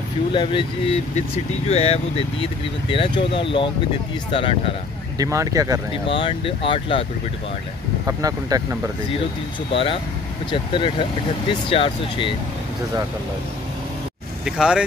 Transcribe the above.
Fuel average with city जो है वो देती है तकरीबन 13-14 और लॉन्ग पे देती है 17-18। डिमांड क्या कर रहे हैं? डिमांड 8 लाख रुपए डिमांड है। अपना कॉन्टैक्ट नंबर दीजिए। 0312 75 38 406। जज़ाकल्लाह। दिखा रहे हैं।